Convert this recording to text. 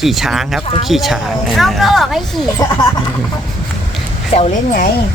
ขี่ช้างครับต้องขี่ช้าง เขาก็บอกให้ขี่ แซวเล่นไง